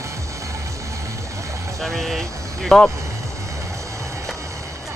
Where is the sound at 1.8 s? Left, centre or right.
Centre.